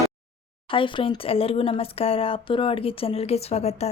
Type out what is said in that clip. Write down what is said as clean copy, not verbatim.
Hi friends, ಎಲ್ಲರಿಗೂ ನಮಸ್ಕಾರ. ಅಪೂರ್ವ ಅಡುಗೆ ಚಾನಲ್ಗೆ ಸ್ವಾಗತ.